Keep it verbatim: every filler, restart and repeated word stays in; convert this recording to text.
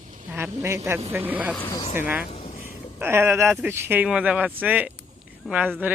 ধার নেই, তার জন্য মাছ খাচ্ছে না। তাই দাদা আজকে সেই মজা পাচ্ছে মাছ ধরে।